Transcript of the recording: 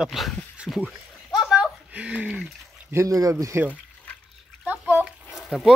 Ô, mão. E no Gabriel? Tampou. Tampou?